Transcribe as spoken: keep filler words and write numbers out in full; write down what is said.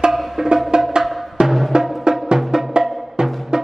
(no speech)